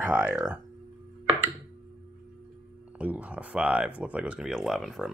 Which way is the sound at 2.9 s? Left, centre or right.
Right.